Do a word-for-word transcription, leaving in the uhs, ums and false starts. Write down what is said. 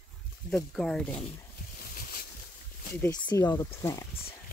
The garden. Do they see all the plants?